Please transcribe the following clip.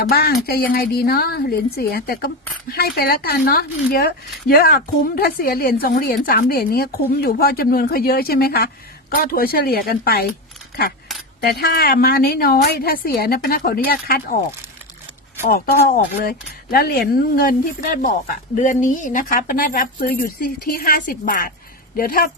บ้างจะยังไงดีเนาะเหรียญเสีย แต่ก็ให้ไปแล้วกันเนาะเยอะ เยอะอะคุ้มถ้าเสียเหรียญ2เหรียญ3เหรียญนี้คุ้มอยู่เพราะจำนวนเขาเยอะใช่ไหมคะก็ถัวเฉลี่ยกันไปค่ะ แต่ถ้ามาน้อยๆถ้าเสียนะป้านาขออนุญาตคัดออก ออกต้องเอาออกเลย แล้วเหรียญเงินที่ป้านาบอกอะเดือนนี้นะคะป้านารับซื้ออยู่ที่50 บาท เดี๋ยวถ้า